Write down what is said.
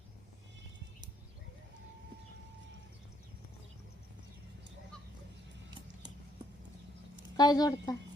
काय जोडता?